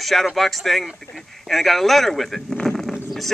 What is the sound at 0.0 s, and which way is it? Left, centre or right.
Speech, centre.